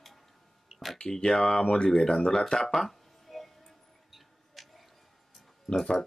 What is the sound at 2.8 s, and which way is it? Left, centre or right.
Music, centre.